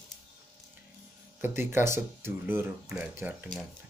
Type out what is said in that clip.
Ketika sedulur belajar dengan